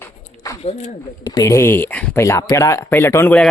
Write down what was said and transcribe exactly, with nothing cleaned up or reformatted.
पेढे पहिला पेढा, पहिला तोंडगुळ्या.